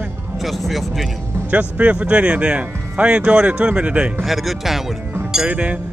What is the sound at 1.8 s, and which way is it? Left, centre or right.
Speech, right.